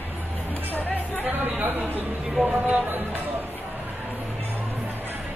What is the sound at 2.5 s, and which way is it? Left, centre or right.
Speech, right.